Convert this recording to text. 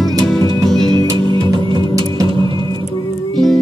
(no speech)